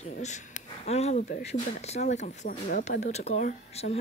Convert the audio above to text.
I don't have a parachute, but it's not like I'm flying up. I built a car somehow.